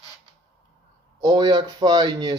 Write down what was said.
O, jak fajnie.